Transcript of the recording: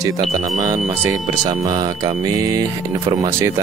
Cita Tanaman masih bersama kami. Informasi.